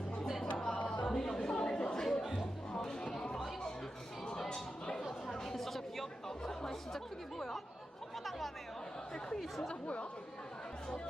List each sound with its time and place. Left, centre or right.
0.5 s a sound: centre
0.9 s chatter: centre
2.0 s music: centre
4.3 s a sound: centre
5.3 s chatter: centre
9.8 s speech: left